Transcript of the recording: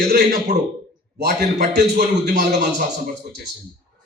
ఎదురైనప్పుడు వాటిని పట్టించుకొని ఉద్యమాలుగా మలచాల్సిన పరిస్థితి వచ్చేసింది.